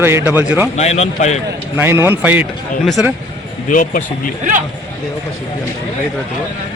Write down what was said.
800. 9158. 9158. ನಿಮ್ಮ ಹೆಸರು? ದೇವಪ್ಪ ಶಿಗ್ಲಿ. ದೇವಪ್ಪ ಶಿಗ್ಲಿ ಅಂತ ರೈತರು.